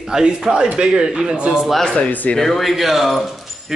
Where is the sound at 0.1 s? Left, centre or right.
Right.